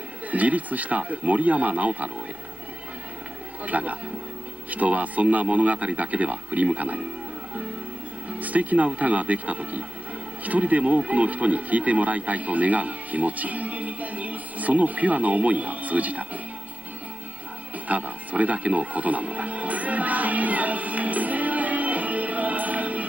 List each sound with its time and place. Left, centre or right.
0.3 s speech: right
3.6 s speech: right
8.3 s speech: right
17.8 s music: right